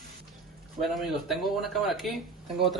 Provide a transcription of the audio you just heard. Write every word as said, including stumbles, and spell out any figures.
Bueno amigos, tengo una cámara aquí, tengo otra.